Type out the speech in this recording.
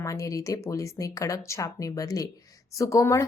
સામાન્ય રીતે પોલીસની કડક છાપને બદલે સુકોમળ.